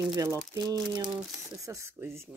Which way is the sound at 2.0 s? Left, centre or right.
Right.